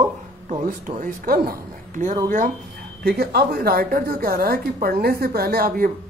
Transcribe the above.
Tolstoy इसका नाम है। क्लियर हो गया, ठीक है। अब राइटर जो कह रहा है कि पढ़ने से पहले आप ये